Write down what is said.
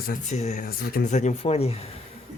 За ці звуки на задньому фоні.